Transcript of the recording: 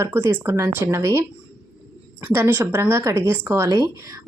వరకు తీసుకున్నాను చిన్నవి. దాన్ని శుభ్రంగా కడిగేసుకోవాలి.